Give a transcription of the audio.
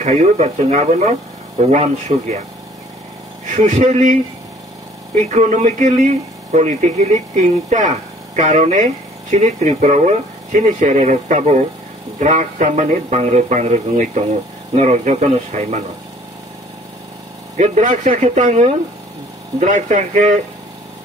Khayo ba chwng abono uansukya. Socially, economically, politically tinta karone chini Tripura o chini cherai rok tabuk drug chamani bangrwk bangrwk wngwi tongo, norok jotono sai mano. Khe drug chakhe tango, drug chakhe.